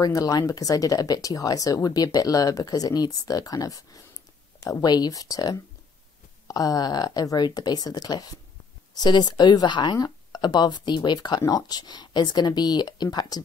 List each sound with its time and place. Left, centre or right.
0.0 s speech: left
8.9 s speech: left
9.9 s speech: left